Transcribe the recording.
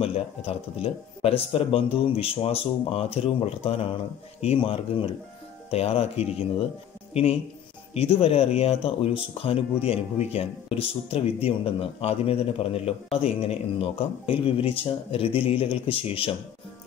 യഥാർത്ഥത്തിൽ പരസ്പര ബന്ധവും വിശ്വാസവും ആദരവും വളർത്താനാണ് ഈ മാർഗങ്ങൾ തയ്യാറാക്കിയിരിക്കുന്നത്. ഇനി ഇതുവരെ അറിയാത്ത ഒരു സുഖാനുഭൂതി അനുഭവിക്കാൻ ഒരു സൂത്രവിദ്യ ഉണ്ടെന്ന് ആദ്യമേ തന്നെ പറഞ്ഞല്ലോ. അത് എങ്ങനെ എന്ന് നോക്കാം. അതിൽ വിവരിച്ച രതിലീലകൾക്ക് ശേഷം.